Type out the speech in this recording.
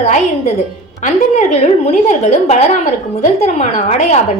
இருந்தது. அந்தணர்களுள் முனிவர்களும் பலராமருக்கு முதல் தரமான ஆடை ஆபரண.